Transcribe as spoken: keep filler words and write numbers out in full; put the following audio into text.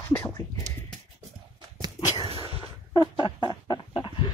Billy.